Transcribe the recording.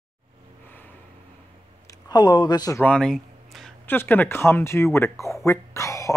Hello, this is Ronnie. Just going to come to you with a quick